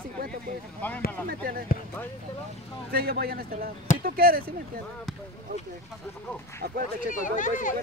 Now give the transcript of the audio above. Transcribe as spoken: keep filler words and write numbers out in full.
cincuenta, pues. ¿Sí me entiendes? Sí, yo voy en este lado. Si tú quieres, ¿sí me entiendes? Ok. Acuérdate, chicos, voy, voy cincuenta.